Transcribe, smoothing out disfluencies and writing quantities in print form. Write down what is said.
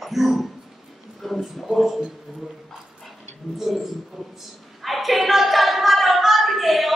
You come to court and return to the court. I cannot charge Madam Abigail.